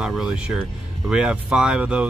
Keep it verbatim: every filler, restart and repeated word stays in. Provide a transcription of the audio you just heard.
Not really sure. But we have five of those.